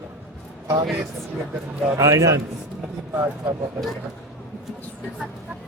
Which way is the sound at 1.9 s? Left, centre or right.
Right.